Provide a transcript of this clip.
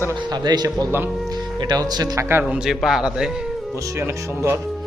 ছাদে এসে পড়লাম। এটা হচ্ছে থাকার রুম, যে পাহারা দেয়, অবশ্যই অনেক সুন্দর।